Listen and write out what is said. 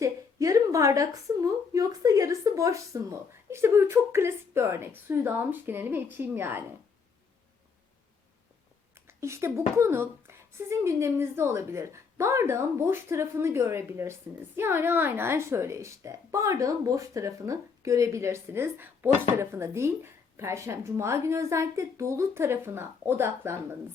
Yarım bardak su mu yoksa yarısı boş su mu? İşte böyle çok klasik bir örnek. Suyu da almışken elime içeyim yani. İşte bu konu sizin gündeminizde olabilir. Bardağın boş tarafını görebilirsiniz. Yani aynen şöyle işte. Bardağın boş tarafını görebilirsiniz. Boş tarafına değil, Perşembe, Cuma günü özellikle dolu tarafına odaklanmanız.